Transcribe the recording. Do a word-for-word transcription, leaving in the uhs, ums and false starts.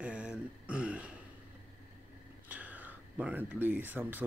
And apparently Samsung.